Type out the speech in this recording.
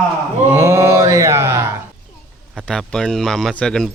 मोरया. आता आपण मामाचा गणपती.